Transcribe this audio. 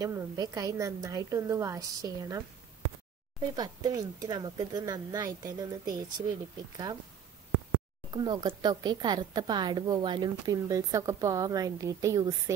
മുമ്പേ കൈ നന്നായിട്ടൊന്ന് വാഷ് ചെയ്യണം. ഒരു 10 മിനിറ്റ് നമുക്കിത് നന്നായി തന്നെ ഒന്ന് തേച്ച് പിടിപ്പിക്കാം. നമുക്ക് മുഖത്തൊക്കെ കറുത്ത പാട് പോവാനും പിമ്പിൾസൊക്കെ പോകാൻ വേണ്ടിയിട്ട് യൂസ്.